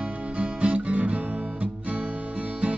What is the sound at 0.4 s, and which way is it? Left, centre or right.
Guitar, right.